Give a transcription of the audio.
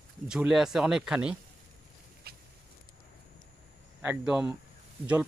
ঝুলে আছে অনেকখানি, একদম।